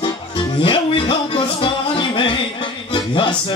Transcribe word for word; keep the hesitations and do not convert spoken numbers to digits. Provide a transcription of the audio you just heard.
Eu îi dau toți banii mei, ea să